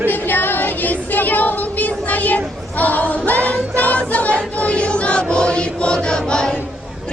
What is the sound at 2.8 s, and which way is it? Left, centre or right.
Music, left.